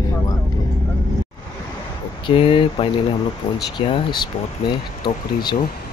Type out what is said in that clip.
वहाँ पे। Okay, finally हम लोग पहुँच गया स्पॉट में, टोकरी जो।